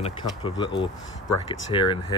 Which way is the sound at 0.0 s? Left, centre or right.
Centre.